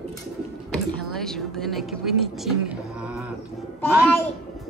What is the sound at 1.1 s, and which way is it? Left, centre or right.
Speech, centre.